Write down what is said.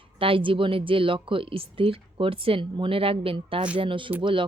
তাই জীবনে যে লক্ষ্য স্থির করছেন, মনে রাখবেন তা যেন শুভ লক্ষ্য।